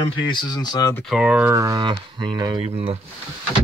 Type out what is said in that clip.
Pieces inside the car, you know, even the